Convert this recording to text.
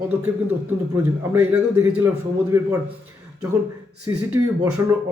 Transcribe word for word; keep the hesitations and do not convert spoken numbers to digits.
পদক্ষেপ কিন্তু অত্যন্ত প্রয়োজন। আমরা এর আগেও দেখেছিলাম সৌম্যদীপের পর যখন সিসিটিভি বসানো।